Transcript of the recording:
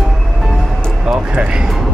Okay.